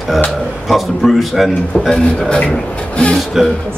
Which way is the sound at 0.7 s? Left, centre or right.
Centre.